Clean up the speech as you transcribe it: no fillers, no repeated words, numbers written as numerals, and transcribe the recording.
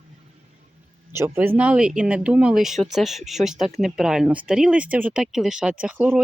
Щоб ви знали і не думали, що це щось так неправильно. Старі листя вже так і лишаться.